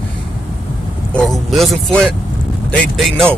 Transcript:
or who lives in Flint, they know.